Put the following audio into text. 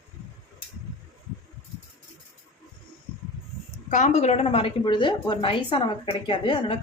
காம்புகளோடு நம்ம அரைக்கும் பொழுது ஒரு நைஸாக நமக்கு கிடைக்காது. அதனால்.